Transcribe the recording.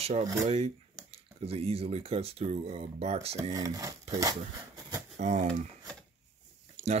Sharp blade because it easily cuts through box and paper. Now